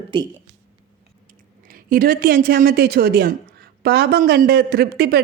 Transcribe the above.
25-ാമത്തെ ചോദ്യം, പാപം കണ്ട് തൃപ്തിപ്പെടാൻ.